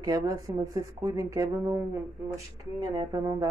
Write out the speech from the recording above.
Quebra assim, mas vocês cuidem, quebra numa xicrinha, né? Pra não dar.